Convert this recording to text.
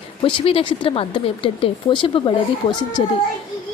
పుష్యమి నక్షత్రం అర్థం ఏమిటంటే పోషింపబడేది, పోషించేది.